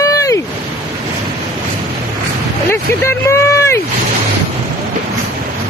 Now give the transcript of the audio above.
Moy! Alis ka dyan, Moy!